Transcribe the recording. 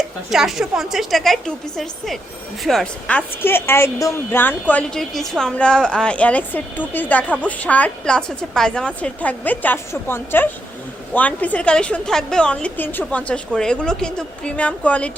450 টাকায় টু পিসের set. Viewers, আজকে একদম ব্র্যান্ড কোয়ালিটির কিছু আমরা অ্যালেক্সের টু পিস দেখাবো। শার্ট প্লাস হচ্ছে পায়জামা সেট থাকবে 450। ওয়ান পিসের কালেকশন থাকবে অনলি 350 করে। এগুলো কিন্তু প্রিমিয়াম কোয়ালিটি।